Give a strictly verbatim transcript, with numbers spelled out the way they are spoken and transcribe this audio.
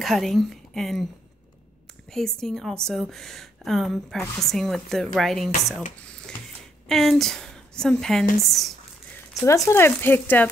Cutting and pasting, also um, practicing with the writing, so, and some pens. So that's what I picked up.